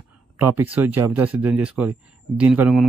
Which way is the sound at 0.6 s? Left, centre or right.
Centre.